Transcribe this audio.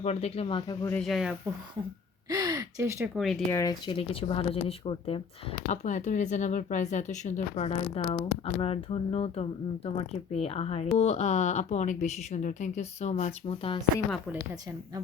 পরে দেখলে মাথা ঘুরে যায় আপু। চেষ্টা করি ডিয়ার অ্যাকচুয়ালি কিছু ভালো জিনিস করতে। আপু, এত রিজনেবল প্রাইসে এত সুন্দর প্রোডাক্ট দাও, আমরা ধন্য তোমাকে পেয়ে। আহারে ও আপু, অনেক বেশি সুন্দর। Thank you so much. Mutasim আপু লিখেছেন।